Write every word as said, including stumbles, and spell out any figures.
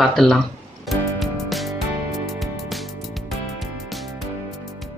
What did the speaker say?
பார்த்துடலாம்.